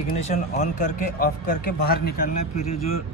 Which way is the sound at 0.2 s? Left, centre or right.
Centre.